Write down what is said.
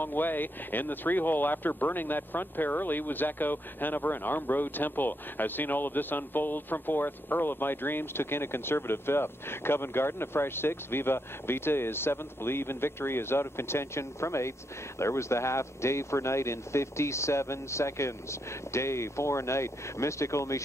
Way in the three-hole after burning that front pair early was Echo Hanover and Armbro Temple. Has seen all of this unfold from fourth. Earl of My Dreams took in a conservative fifth. Covent Garden a fresh sixth. Viva Vita is seventh. Believe in Victory is out of contention from eighth. There was the half, Day for Night in 57 seconds. Day for Night. Mystical Michelle.